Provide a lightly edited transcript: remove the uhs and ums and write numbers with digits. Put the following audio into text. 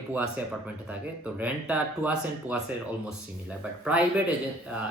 পুয়াসে অ্যাপার্টমেন্টে থাকে। তো রেন্টটা টুয়াস and পুয়াসের almost similar, but private.